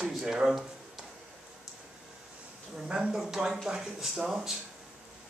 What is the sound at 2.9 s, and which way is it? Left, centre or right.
Speech, centre.